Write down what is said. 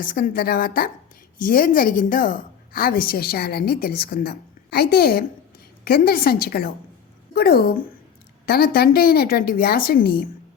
తెలుసుకున్న తర్వాత ఏం జరిగిందో ఆ విశేషాలన్నీ తెలుసుకుందాం. అయితే క్రిందటి సంచికలో ఇప్పుడు తన తండ్రి అయినటువంటి వ్యాసుణ్ణి